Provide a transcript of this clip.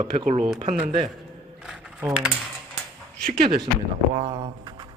옆에 걸로 팠는데 쉽게 됐습니다. 와.